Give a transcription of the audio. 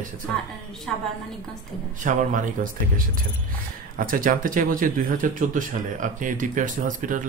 এসেছেন? সাভার মানিকগঞ্জ থেকে। সাভার মানিকগঞ্জ থেকে এসেছেন। আচ্ছা, জানতে চাইবো যে 2014 সালে আপনি ডিপিআরসি হসপিটালে।